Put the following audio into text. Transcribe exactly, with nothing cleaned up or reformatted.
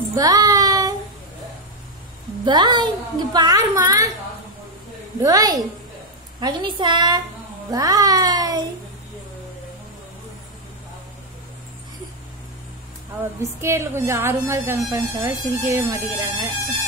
பாய் பாய். இங்க பாருமா. டோய் அக்னிசா பாய். அவ பிஸ்கெட்ல கொஞ்சம் ஆர்வமா இருக்காங்க ஃப்ரெண்ட்ஸ், அவ சிரிக்கவே மாட்டேங்கிறாங்க.